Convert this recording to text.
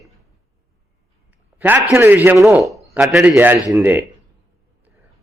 Faction విషయంలో కట్టడి చేయాల్సిందే.